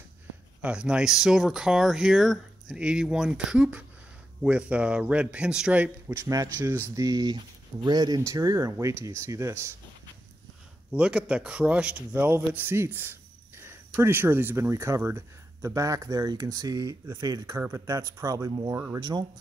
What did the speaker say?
A nice silver car here, an 81 coupe with a red pinstripe, which matches the red interior. And wait till you see this. Look at the crushed velvet seats. Pretty sure these have been recovered. The back there, you can see the faded carpet. That's probably more original.